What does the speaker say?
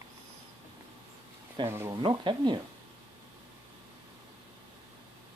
Found a little nook, haven't you?